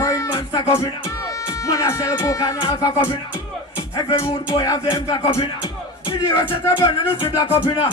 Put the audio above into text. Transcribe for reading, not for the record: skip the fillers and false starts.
Man stack up in. Man a sell coke and alpha cup in. Every rude boy have them black up in. The rest of the burn and see black up in.